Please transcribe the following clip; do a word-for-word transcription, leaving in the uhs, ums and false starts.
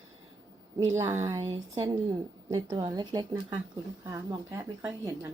มีลายเส้นในตัวเล็กๆนะคะ คุณลูกค้ามองแทบไม่ค่อยเห็นนะ